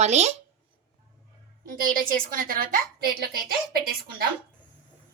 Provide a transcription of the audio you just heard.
ఇంకా ఇలా చేసుకున్న తర్వాత ప్లేట్లోకి అయితే పెట్టేసుకుందాం.